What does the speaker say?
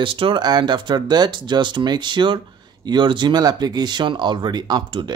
Store, and after that just make sure your Gmail application already up to date.